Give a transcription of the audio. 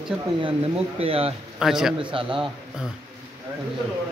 مرچاں پئیاں، نمک پیا، اچھا۔ گرم مسالہ۔ ہاں۔